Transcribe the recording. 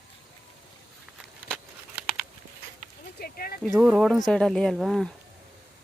ಇದು ರೋಡಿನ ಸೈಡಲ್ಲಿ ಅಲ್ವಾ.